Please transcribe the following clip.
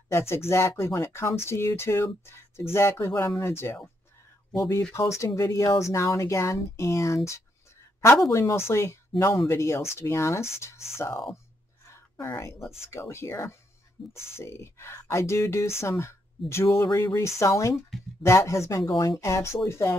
That's exactly when it comes to YouTube. It's exactly what I'm going to do. We'll be posting videos now and again, and probably mostly gnome videos, to be honest. So, all right, let's go here. Let's see. I do some jewelry reselling. That has been going absolutely fabulous.